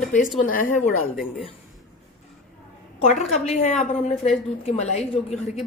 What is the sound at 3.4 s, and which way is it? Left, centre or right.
A woman's voice, left.